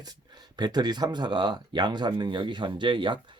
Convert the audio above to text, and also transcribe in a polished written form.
배터리 3사가 양산 능력이 현재 약